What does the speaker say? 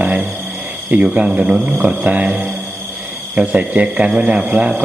าย อยู่ข้างถนนก็ตาย เราใส่แจกันไว้หน้าพระ